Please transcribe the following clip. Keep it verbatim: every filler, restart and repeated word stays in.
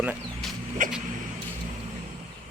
Na.